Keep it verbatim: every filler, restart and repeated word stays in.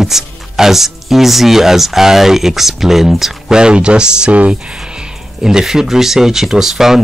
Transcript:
It's as easy as I explained, where we just say in the field research it was found.